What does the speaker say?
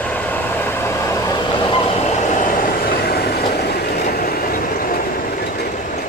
(no speech)